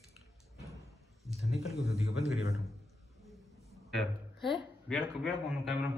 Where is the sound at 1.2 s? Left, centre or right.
Centre.